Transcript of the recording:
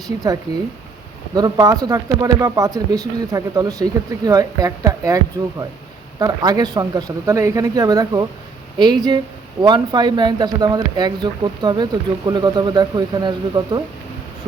থাকে, ধরো 5ও থাকতে পারে বা 5-এর বেশি যদি থাকে, তাহলে সেই ক্ষেত্রে কী হয়, একটা 1 যোগ হয় তার আগের সংখ্যার সাথে। তাহলে এখানে কী হবে দেখো, এই যে 159 তার সাথে আমাদের 1 যোগ করতে হবে, তো যোগ করলে কত হবে দেখো, এখানে আসবে কত?